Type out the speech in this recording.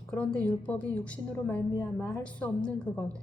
그런데 율법이 육신으로 말미암아 할 수 없는 그것.